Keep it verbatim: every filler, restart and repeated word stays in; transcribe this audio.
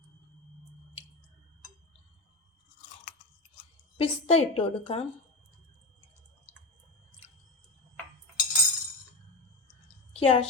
പിസ്ത ഇട്ട് കൊടുക്കാം. ക്യാഷ്.